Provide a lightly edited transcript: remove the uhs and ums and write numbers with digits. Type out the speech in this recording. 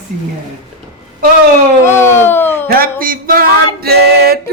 O, happy birthday.